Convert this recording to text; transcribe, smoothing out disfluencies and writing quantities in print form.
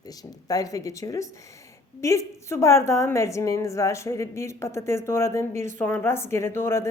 Şimdi tarife geçiyoruz. Bir su bardağı mercimeğimiz var. Şöyle bir patates doğradım, bir soğan rastgele doğradım.